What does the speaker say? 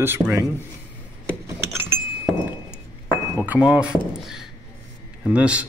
This ring will come off, and this